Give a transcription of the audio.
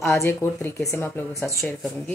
आज एक और तरीके से मैं आप लोगों के साथ शेयर करूंगी।